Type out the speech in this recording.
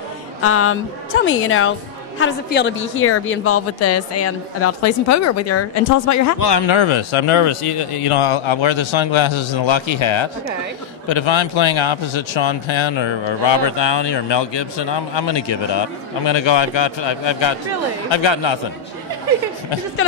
Tell me, how does it feel to be here, be involved with this, and about to play some poker with your, and tell us about your hat? Well, I'm nervous. I'm nervous. You know, I'll wear the sunglasses and the lucky hat. Okay. But if I'm playing opposite Sean Penn or Robert Downey or Mel Gibson, I'm going to give it up. I'm going to go. I've got Really? I've got nothing. You're just going